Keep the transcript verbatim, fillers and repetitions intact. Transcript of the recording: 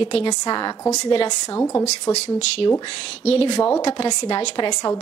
Tem essa consideração como se fosse um tio, e ele volta para a cidade, para essa aldeia.